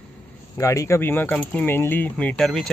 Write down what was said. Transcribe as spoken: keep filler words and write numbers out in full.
गाड़ी का बीमा company mainly metre भी।